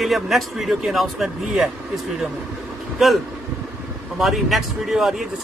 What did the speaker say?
लिए अब next video की अनाउंसमेंट भी है इस वीडियो में। कल हमारी नेक्स्ट वीडियो आ रही है।